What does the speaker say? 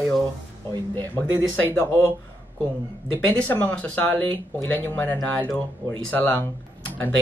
O hindi. Magde-decide ako kung depende sa mga sasali, kung ilan yung mananalo or isa lang. Antayin.